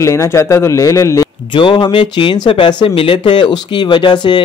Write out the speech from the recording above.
लेना चाहता है तो ले ले। जो हमें चीन से पैसे मिले थे उसकी वजह से।